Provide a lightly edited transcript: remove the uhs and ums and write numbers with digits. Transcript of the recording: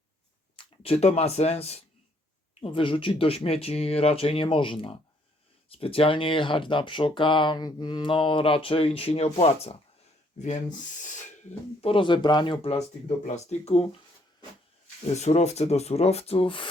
Czy to ma sens? No, wyrzucić do śmieci raczej nie można. Specjalnie jechać na Pszoka, no raczej się nie opłaca. Więc po rozebraniu plastik do plastiku, surowce do surowców.